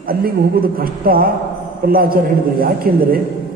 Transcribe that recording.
ಅಲ್ಲಿಗೆ ಹೋಗೋದು ಕಷ್ಟ ಪಲ್ಲಾಚಾರ್ಯ ಹೇಳಿದರು. ಯಾಕೆಂದರೆ